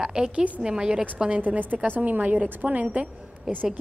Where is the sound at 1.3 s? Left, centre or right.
Right.